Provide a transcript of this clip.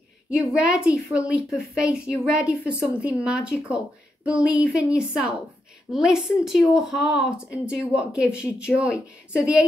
You're ready for a leap of faith. You're ready for something magical. Believe in yourself. Listen to your heart and do what gives you joy. So the